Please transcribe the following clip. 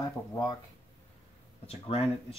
Type of rock. It's a granite. It's